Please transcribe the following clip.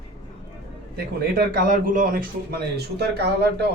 দেখুন এটার কালারগুলো অনেক মানে সুতার কালারটা।